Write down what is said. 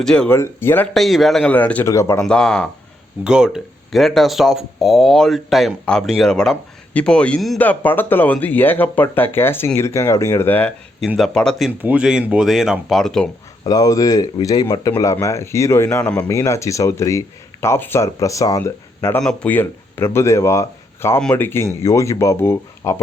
விஜய் அவர்கள் இரட்டை வேடங்களில் நடிச்சிட்டு இருக்க படம் தான் code greatest of all time அப்படிங்கிற படம். இப்போது இந்த படத்தில் வந்து ஏகப்பட்ட கேஸ்டிங் இருக்காங்க அப்படிங்கிறத இந்த படத்தின் பூஜையின் போதே நாம் பார்த்தோம். அதாவது விஜய் மட்டும் இல்லாமல் ஹீரோயினாக நம்ம மீனாட்சி சௌத்ரி, டாப் ஸ்டார் பிரசாந்த், நடன புயல் பிரபுதேவா, காமெடி கிங் யோகி பாபு.